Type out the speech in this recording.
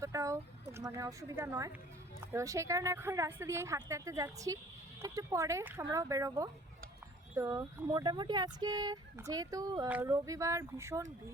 অতটাও মানে অসুবিধা নয়। তো সেই কারণে এখন রাস্তা দিয়েই হাঁটতে হাঁটতে যাচ্ছি, একটু পরে আমরাও বেরোবো। তো মোটামুটি আজকে যেহেতু রবিবার ভীষণ ভিড়।